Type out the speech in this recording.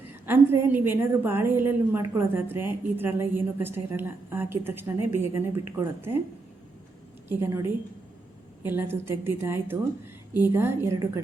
ಅಂದರೆ ನೀವೇನಾದರೂ ಬಾಳೆ ಎಲೆಯಲ್ಲಿ ಮಾಡ್ಕೊಳ್ಳೋದಾದರೆ ಈ ಥರ ಎಲ್ಲ ಏನೂ ಕಷ್ಟ ಇರಲ್ಲ, ಹಾಕಿದ ತಕ್ಷಣವೇ ಬೇಗನೆ ಬಿಟ್ಕೊಡುತ್ತೆ. ಈಗ ನೋಡಿ, ಎಲ್ಲದು ತೆಗ್ದಿದ್ದಾಯಿತು. ಈಗ ಎರಡು ಕಡೆ.